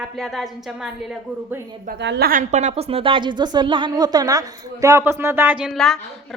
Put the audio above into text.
आपल्या दाजींच्या मानलेल्या गुरु बहिणी आहेत बघा. लहानपणापासून दाजी जसं लहान होतं ना तेव्हापासून दाजींना.